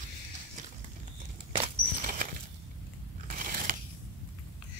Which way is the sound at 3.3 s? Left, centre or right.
Right.